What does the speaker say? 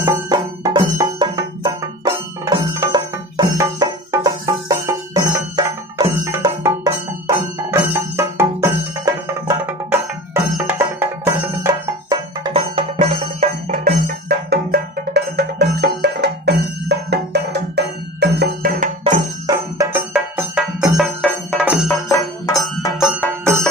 (no speech)